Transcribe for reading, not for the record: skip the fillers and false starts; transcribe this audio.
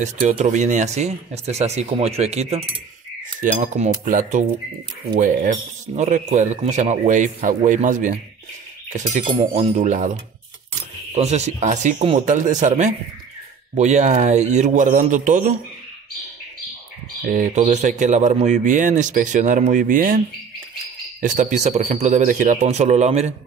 Este otro viene así, este es así como chuequito. Se llama como plato web, no recuerdo cómo se llama, wave, wave más bien, que es así como ondulado. Entonces, así como tal desarmé, voy a ir guardando todo. Todo esto hay que lavar muy bien, inspeccionar muy bien. Esta pieza, por ejemplo, debe de girar para un solo lado, miren.